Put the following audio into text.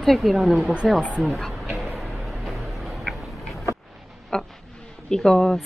택이라는 곳에 왔습니다. 아, 이거.